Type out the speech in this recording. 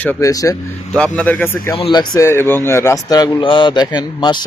শপে এসে। তো আপনাদের কাছে কেমন লাগছে এবং রাস্তাগুলো দেখেন।